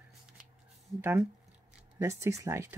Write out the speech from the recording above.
Dann lässt sich's leichter.